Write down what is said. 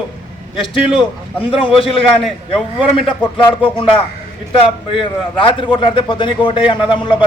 ఎస్టీలు అందరం ఓసీలు కానీ ఎవ్వరం ఇట్లా కొట్లాడుకోకుండా ఇట్లా రాత్రి కొట్లాడితే పొద్దునకి ఒకటే అన్నదమ్ముల.